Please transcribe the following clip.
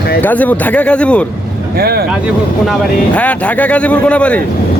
গাজীপুর, ঢাকা গাজীপুর। হ্যাঁ, গাজীপুর কোনাবাড়ি। হ্যাঁ, ঢাকা গাজীপুর কোনাবাড়ি।